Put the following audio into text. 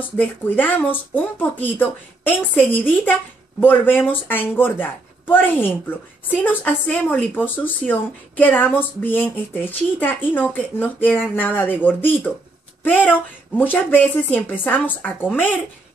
Descuidamos un poquito, enseguidita volvemos a engordar. Por ejemplo, si nos hacemos liposucción, quedamos bien estrechita y no nos queda nada de gordito. Pero muchas veces si empezamos a comer,